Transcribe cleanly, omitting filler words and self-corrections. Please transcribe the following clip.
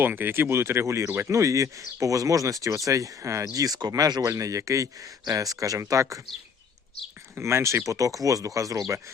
Які будуть регулювати. Ну і по можливості оцей диск обмежувальний, який, скажімо так, менший поток воздуха зробить.